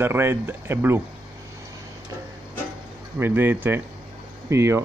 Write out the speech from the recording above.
Red e Blue. Vedete, io.